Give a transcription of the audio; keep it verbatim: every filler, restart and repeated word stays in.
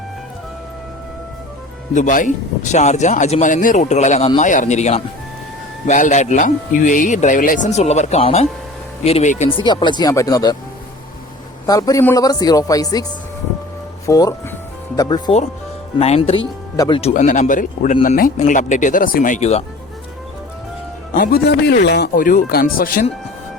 Dubai, Sharjah, Ajman എന്നീ റൂട്ടുകളെല്ലാം നന്നായി അറിഞ്ഞിരിക്കണം. വാലിഡ് ആയിട്ടുള്ള U A E driving licence ഉള്ളവർക്കാണ് ഈ ഒരു വേക്കൻസിക്ക് അപ്ലൈ ചെയ്യാൻ പറ്റുന്നത്. താല്പര്യമുള്ളവർ zero five six four double four nine three double two എന്ന നമ്പറിൽ ഉടൻ തന്നെ നിങ്ങൾ അപ്ഡേറ്റ് ചെയ്ത് റെസ്യൂം അയക്കുക. അബുദാബിയിലുള്ള ഒരു കൺസ്ട്രക്ഷൻ.